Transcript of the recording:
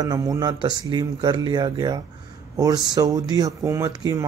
नमूना तस्लीम कर लिया गया और सऊदी हुकूमत की।